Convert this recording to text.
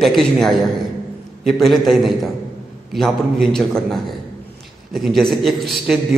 Package में आया है। ये पहले तय नहीं था कि यहाँ पर भी वेंचर करना है, लेकिन जैसे एक स्टेप।